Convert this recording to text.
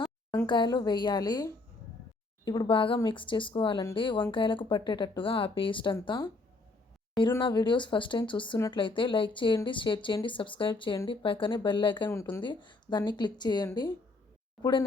వంకాయలు వేయాలి. ఇప్పుడు బాగా మిక్స్ చేసుకోవాలండి, వంకాయలకు పట్టేటట్టుగా ఆ పేస్ట్ అంతా. మీరు నా videos first time చూస్తున్నట్లయితే లైక్ చేయండి, షేర్ చేయండి, సబ్స్క్రైబ్ చేయండి. పక్కనే బెల్ ఐకాన్ ఉంటుంది, దాన్ని క్లిక్ చేయండి. అప్పుడే.